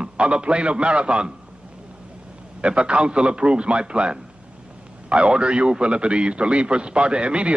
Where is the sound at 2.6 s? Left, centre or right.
Right.